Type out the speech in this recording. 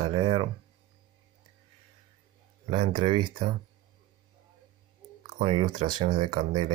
A leer la entrevista con ilustraciones de Candela.